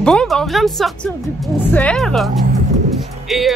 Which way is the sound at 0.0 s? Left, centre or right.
Centre.